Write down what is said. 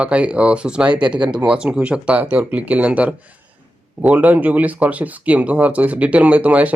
काही सूचना आहे, त्या ठिकाणी तुम्ही वाचून घेऊ शकता. त्यावर क्लिक केल्यानंतर golden jubilee scholarship scheme 2024 डिटेलमध्ये तुम्हाला.